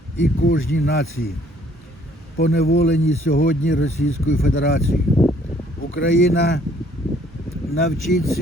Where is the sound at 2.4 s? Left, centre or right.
Left.